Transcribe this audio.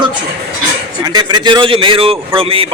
అంటే ప్రతిరోజు మీరు ఇప్పుడు మీ